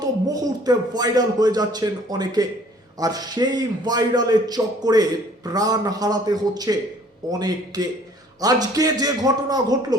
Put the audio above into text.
মুহূর্তে ভাইরাল হয়ে যাচ্ছেন অনেকে, আর সেই ভাইরালের চক্করে প্রাণ হারাতে হচ্ছে অনেককে। আজকে যে ঘটনা ঘটলো।